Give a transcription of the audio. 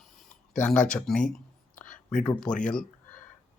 தேங்காய் சட்னி, பீட்ரூட் பொரியல்.